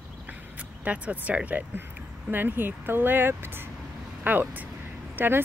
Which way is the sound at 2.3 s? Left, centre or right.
Right.